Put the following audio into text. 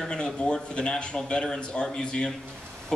Chairman of the board for the National Veterans Art Museum.